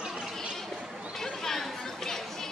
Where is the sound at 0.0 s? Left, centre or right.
Centre.